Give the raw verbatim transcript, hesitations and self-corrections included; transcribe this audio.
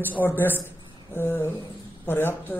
और डेस्क पर्याप्त।